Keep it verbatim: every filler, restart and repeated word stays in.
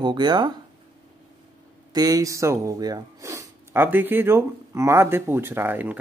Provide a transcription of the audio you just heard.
हो गया तेईस सौ हो गया। अब देखिए जो माध्य पूछ रहा है इनका।